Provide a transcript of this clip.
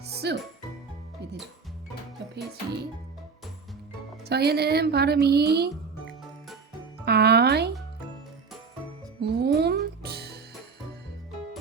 Soup이 되죠. 자, 페이지. 자, 얘는 발음이 I won't.